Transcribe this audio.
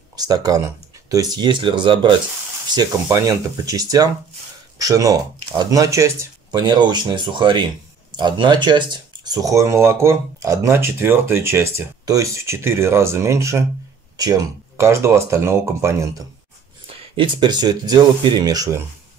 стакана. То есть, если разобрать все компоненты по частям, пшено одна часть, панировочные сухари одна часть, сухое молоко 1/4 части. То есть в 4 раза меньше, чем каждого остального компонента. И теперь все это дело перемешиваем.